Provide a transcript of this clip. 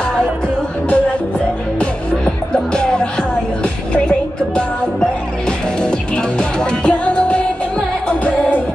아이고 놀랄 때 No matter how you think about me, I'm gonna live in my own way.